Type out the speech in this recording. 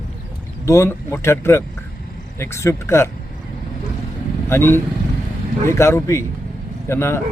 दोन मोठ्या ट्रक, एक स्विफ्ट कार आणि एक आरोपी यांना.